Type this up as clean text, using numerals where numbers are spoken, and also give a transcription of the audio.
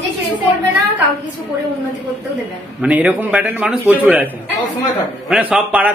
কিছু করবে না, কাউকে কিছু করে উন্নতি করতেও দেবে না। মানে এরকম প্যাটার্ন মানুষ প্রচুর আছে, মানে সব পাড়া।